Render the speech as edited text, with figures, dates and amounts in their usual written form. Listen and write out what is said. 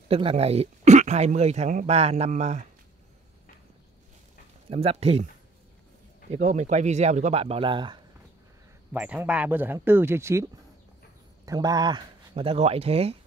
Tức là ngày 20 tháng 3 năm Giáp Thìn. Thì có mình quay video thì các bạn bảo là vải tháng 3, bây giờ tháng 4 chưa chín. Tháng 3 người ta gọi thế.